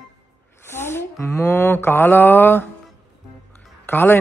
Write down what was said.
అమ్మో కాలా కాలా.